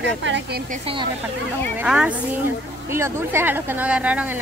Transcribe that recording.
Para que empiecen a repartir los juguetes. Ah, sí. Y los dulces a los que no agarraron en la